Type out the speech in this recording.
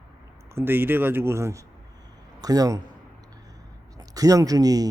근데 이래 가지고선 그냥 주니.